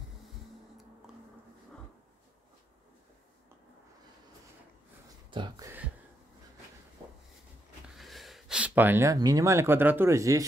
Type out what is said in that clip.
Так. Спальня. Минимальная квадратура здесь